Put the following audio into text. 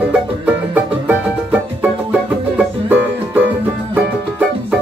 Aperta, eu erro ele acerta.